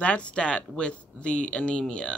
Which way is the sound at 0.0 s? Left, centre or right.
Left.